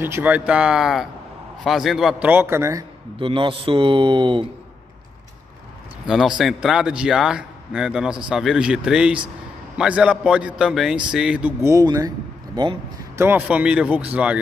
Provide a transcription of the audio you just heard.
A gente vai estar fazendo a troca, né, da nossa entrada de ar, né, da nossa Saveiro G3, mas ela pode também ser do Gol, né, tá bom? Então a família Volkswagen.